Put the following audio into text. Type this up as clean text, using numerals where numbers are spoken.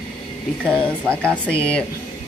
Because like I said,